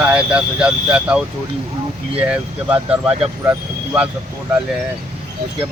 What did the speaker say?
है, 10,000 रुपया था, वो चोरी लूट लिए है। उसके बाद दरवाज़ा पूरा दीवार सब तोड़ डाले हैं। उसके।